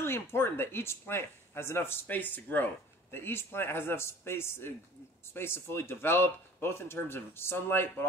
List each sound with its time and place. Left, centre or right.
0.0 s speech: left